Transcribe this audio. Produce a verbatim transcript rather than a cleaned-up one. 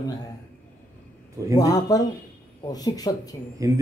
में है। तो हिंदी वहाँ पर वो शिक्षक थे। हिंदी।